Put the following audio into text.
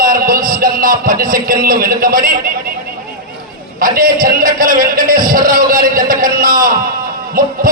bulls కన్నా 10 సెకండ్లు వెనుకబడి, అదే చంద్రకళ వెంకటేశ్వరరావు గారి జత కన్నా 30